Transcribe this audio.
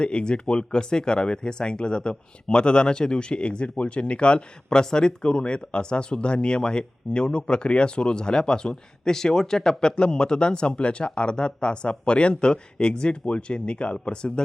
Exit poll कसे करावेत हे सांगितलं जातं. मतदानाच्या दिवशी एक्झिट पोलचे निकाल प्रसारित करू नयेत असा सुद्धा नियम आहे. निवडणूक प्रक्रिया सुरू झाल्यापासून ते शेवटच्या टप्प्यातलं मतदान संपल्याच्या अर्धा तासापर्यंत एक्झिट पोलचे निकाल प्रसिद्ध.